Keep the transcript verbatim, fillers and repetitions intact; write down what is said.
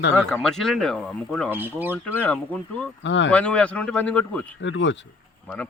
Commercial అండి. అమ్ముకుంటూ అమ్ముకుంటే అమ్ముకుంటూ ఆ. పందెం వ్యసనం ఉంటే పందెం కట్టుకోవచ్చు. పెట్టుకోవచ్చు. మనం.